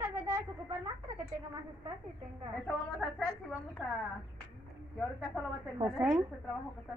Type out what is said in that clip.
Tal vez debes ocupar más para que tenga más espacio y tenga. Eso vamos a hacer si vamos a... Y ahorita solo va a terminar José. ese trabajo que está.